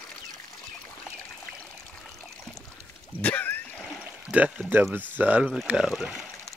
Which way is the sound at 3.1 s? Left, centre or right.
Left.